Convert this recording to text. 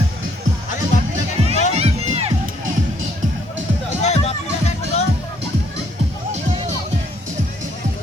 আরে বাপিটাকে।